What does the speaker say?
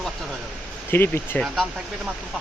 বাচ্চার হয়ে যাবে। 3 piece set. হ্যাঁ, দাম থাকবে এটা মাত্র।